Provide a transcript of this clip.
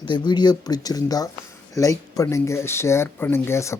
இந்த வீடியோ பிடிச்சிருந்தா லைக் பண்ணுங்கள், ஷேர் பண்ணுங்கள்,.